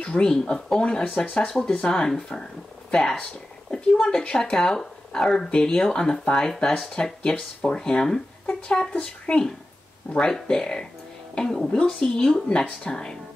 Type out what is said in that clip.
Dream of owning a successful design firm faster. If you want to check out our video on the 5 best tech gifts for him, then tap the screen right there. And we'll see you next time.